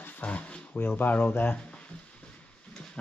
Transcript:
Wheelbarrow there.